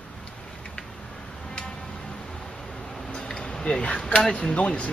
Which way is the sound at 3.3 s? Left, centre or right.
Centre.